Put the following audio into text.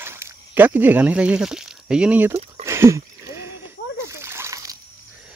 क्या कीजिएगा, नहीं लगेगा तो ये नहीं है तो।